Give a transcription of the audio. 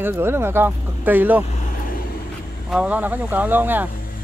Rưỡi luôn bà con, cực kỳ luôn. Rồi bà con nào có nhu cầu luôn nha.